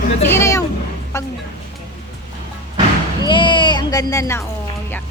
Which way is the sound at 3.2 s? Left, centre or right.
Centre.